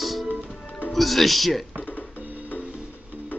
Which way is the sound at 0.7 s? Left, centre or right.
Left.